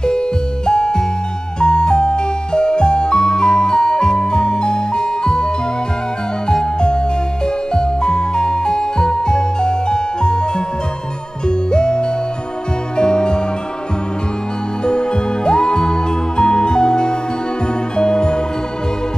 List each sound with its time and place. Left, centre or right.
0.7 s music: left
6.5 s music: left
11.4 s music: left
14.9 s music: left